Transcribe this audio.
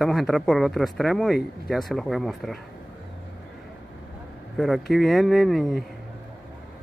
Vamos a entrar por el otro extremo y ya se los voy a mostrar. Pero aquí vienen y